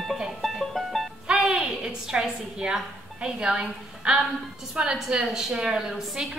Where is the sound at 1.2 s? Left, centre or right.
Centre.